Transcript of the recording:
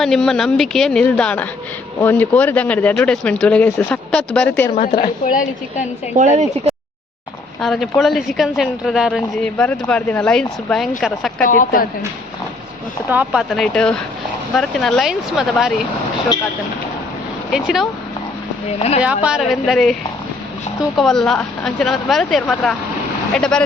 ನಿಮ್ಮ ನಂಬಿಕೆಯ ನಿಲ್ದಾಣ. ಒಂಜಿ ಕೋರಿದ ಅಂಗಡಿ ಅಡ್ವರ್ಟೈಸ್ಮೆಂಟ್ ತೂಲೆ ಗೈಸ್, ಸಖತ್ ಬರತೇರ್ ಮಾತ್ರ. Polali chicken. Polali chicken ಆರಂಜಿ, Polali chicken centre ದಾರಂಜಿ ಬರೆದು ಪಾಡ್ದಿನ ಲೈನ್ಸ್ ಭಯಂಕರ ಸಖತ್ ಇತ್ತು. ಮಸ್ತ್ ಟಾಪ್ ಆತನ ಇಟ್ಟು ಬರತಿನ ಲೈನ್ಸ್ ಮತ್ತೆ ಬಾರಿ ಶೋಕ್ ಆತನ. ಎಂಚಿನವು ವ್ಯಾಪಾರವೆಂದರೆ ತೂಕವಲ್ಲ ಅಂಚಿನ ಮತ್ತೆ ಬರತೇರ್ ಮಾತ್ರ ಎಡ್ಡೆ.